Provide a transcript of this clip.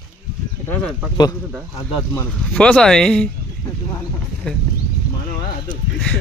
పో స్వామి.